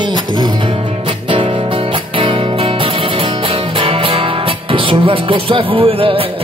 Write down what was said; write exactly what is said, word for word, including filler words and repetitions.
Que son las cosas buenas.